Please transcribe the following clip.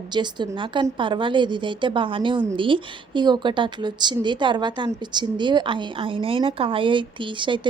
చేస్తున్నా, కానీ పర్వాలేదు, ఇదైతే బాగానే ఉంది. ఇక ఒకటి అట్లా వచ్చింది. తర్వాత అనిపించింది అయినైనా కాయ తీసి అయితే.